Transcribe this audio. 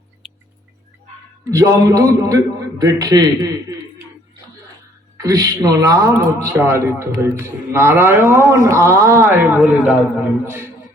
যমদূত দেখে কৃষ্ণ নাম উচ্চারিত হয়েছে, নারায়ণ আয় বলে ডাক দিয়েছে।